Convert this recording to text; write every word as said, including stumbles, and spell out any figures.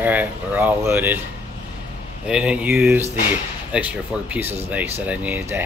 All right, we're all loaded. They didn't use the extra four pieces they said I needed to.